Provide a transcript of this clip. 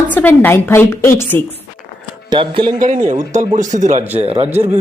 79586। Tab কেলেঙ্কারি নিয়ে উত্তাল পরিস্থিতি রাজ্যে। রাজ্যের।